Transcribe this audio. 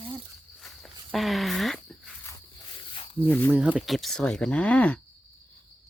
ปาด ยื่นมือเข้าไปเก็บซอยก่อนนะ